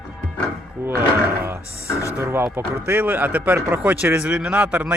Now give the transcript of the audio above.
Клас. Штурвал покрутили, а тепер проходь через ілюмінатор на.